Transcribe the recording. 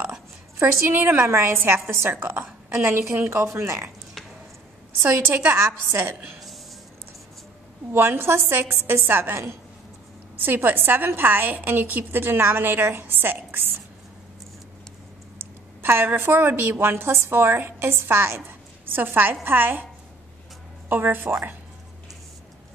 First you need to memorize half the circle, and then you can go from there. So you take the opposite. 1 plus 6 is 7. So you put 7 pi and you keep the denominator 6. Pi over 4 would be 1 plus 4 is 5. So 5 pi over 4.